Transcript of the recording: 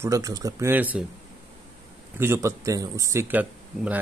Product है उसका पेड़ से के जो पत्ते हैं उससे क्या बनाया।